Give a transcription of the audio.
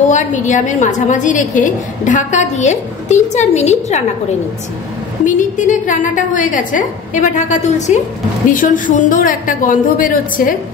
আর মিডিয়ামের মাঝামাঝি রেখে ঢাকা দিয়ে 3-4 মিনিট রান্না করে নিচ্ছি। মিনিট তিনেক রান্নাটা হয়ে গেছে। এবার ঢাকা তুলছি। ভীষণ সুন্দর একটা গন্ধ বেরোচ্ছে।